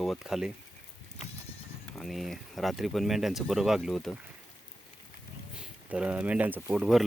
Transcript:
गवत खाले आणि रात्री पण मेंढ्यांचं बरं वागलं होतं, तर मेंढ्यांचं पोट भरलं.